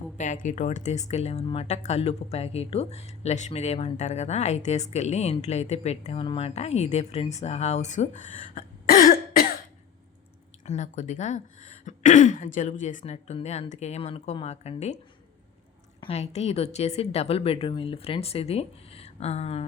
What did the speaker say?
Packet ఒకటి తీసుకెళ్ళామన్నమాట. కల్లుప్పు packet, Lakshmidevi అంటారు కదా, అవి తీసుకెళ్ళి ఇంట్లో అయితే పెట్టామన్నమాట. ఇదే ఫ్రెండ్స్ ఆ హౌస్. నాకు కొద్దిగా జలుబు చేసినట్టుంది, అందుకే ఏమనుకోమాకండి. అయితే ఇది వచ్చేసి డబుల్ బెడ్రూమ్ ఇల్లు ఫ్రెండ్స్ ఇది.